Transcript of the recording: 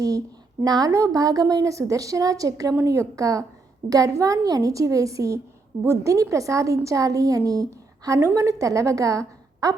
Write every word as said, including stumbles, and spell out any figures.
నాలో భాగమైన సుదర్శన చక్రమును యొక్క గర్వాన్ని అణిచివేసి బుద్ధిని ప్రసాదించాలి అని హనుమను తలవగా.